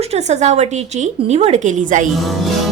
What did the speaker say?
सजावटीची निवड केली जाईल.